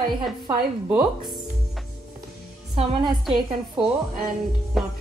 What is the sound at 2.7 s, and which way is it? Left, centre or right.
Speech, centre.